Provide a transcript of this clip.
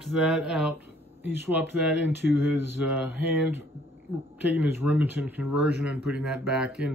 That out. He swapped that into his hand, taking his Remington conversion and putting that back in.